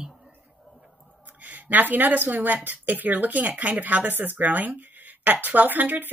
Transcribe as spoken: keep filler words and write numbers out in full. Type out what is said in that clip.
Now, if you notice when we went, if you're looking at kind of how this is growing, at twelve hundred.